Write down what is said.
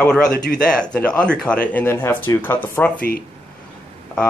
I would rather do that than to undercut it and then have to cut the front feet.